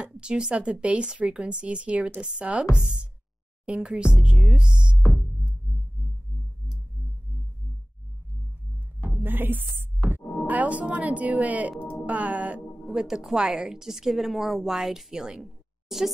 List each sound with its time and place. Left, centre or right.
0.0 s a woman's voice: centre
2.8 s music: centre
3.6 s a woman's voice: right
9.2 s music: right
12.8 s a woman's voice: centre